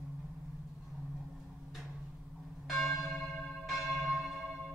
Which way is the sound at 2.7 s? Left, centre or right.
Centre.